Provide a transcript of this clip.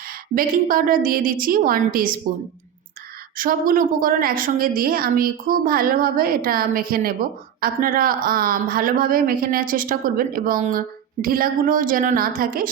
Baking powder দিয়ে দিচ্ছি 1 teaspoon. সবগুলো উপকরণ একসঙ্গে দিয়ে আমি খুব ভালোভাবে এটা মেখে নেব। আপনারা ভালোভাবে মেখে নেওয়ার চেষ্টা করবেন এবং ঢিলাগুলো যেন না থাকে।